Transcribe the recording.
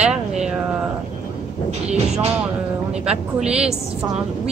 Et les gens, on n'est pas collés. Enfin, oui.